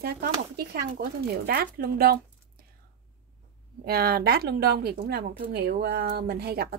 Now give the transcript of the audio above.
Sẽ có một chiếc khăn của thương hiệu Dat London. Dat London thì cũng là một thương hiệu mình hay gặp ở.